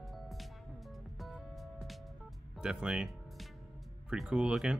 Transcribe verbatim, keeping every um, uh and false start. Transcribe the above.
Definitely pretty cool looking.